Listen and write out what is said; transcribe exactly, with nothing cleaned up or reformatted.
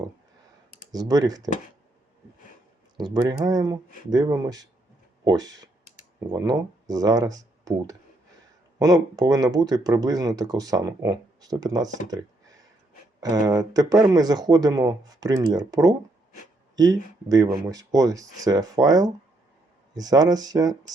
Зберігти. Зберігаємо, дивимось. Ось. Воно зараз буде. Воно повинно бути приблизно таке саме. О, сто п'ятнадцять і три. Е, тепер ми заходимо в Premiere Pro і дивимось. Ось це файл. І зараз я.